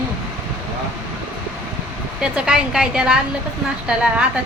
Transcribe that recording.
त्याचं काय न काय त्याला आणलं कच नाश्ताला आता.